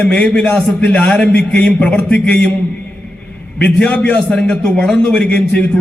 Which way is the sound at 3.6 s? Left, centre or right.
Left.